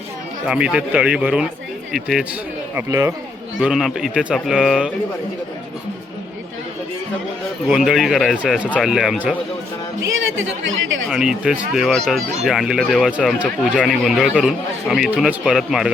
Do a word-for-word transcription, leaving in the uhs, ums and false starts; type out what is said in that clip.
आम्ही इथे तळी भरून इथेच आपलं भरून आप इथेच आपलं गोंधळी करायचं आहे असं चाललं आहे आमचं. आणि इथेच देवाचा जे आणलेल्या देवाचं आमचं पूजा आणि गोंधळ करून आम्ही इथूनच परत मार्ग.